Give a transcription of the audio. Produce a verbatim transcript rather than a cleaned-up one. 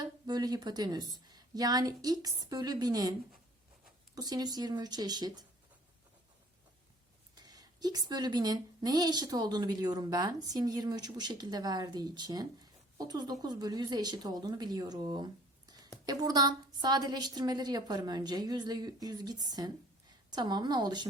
Bölü hipotenüs. Yani x bölü binin, bu sinüs yirmi üçe eşit. X bölü binin neye eşit olduğunu biliyorum ben. Sin yirmi üçü bu şekilde verdiği için otuz dokuz bölü yüze eşit olduğunu biliyorum. E buradan sadeleştirmeleri yaparım önce. yüz ile yüz gitsin. Tamam, ne oldu şimdi?